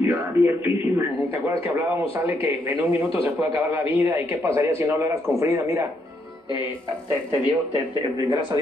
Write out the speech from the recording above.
Abiertísima. ¿Te acuerdas que hablábamos, Ale, que en un minuto se puede acabar la vida y qué pasaría si no hablaras con Frida? Mira, gracias a Dios.